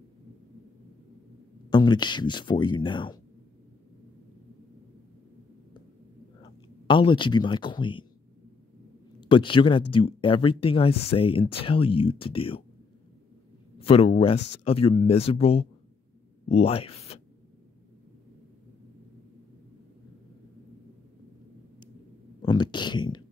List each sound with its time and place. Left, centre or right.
1.7 s speech: centre
6.4 s speech: centre
9.2 s speech: centre
13.7 s speech: left
22.4 s a sound: centre